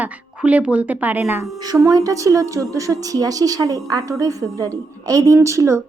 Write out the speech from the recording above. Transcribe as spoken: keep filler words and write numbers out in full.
খুলে বলতে পারে না। সময়টা ছিল চোদ্দোশো ছিয়াশি সালে আঠেরোই ফেব্রুয়ারি। এই দিন ছিল।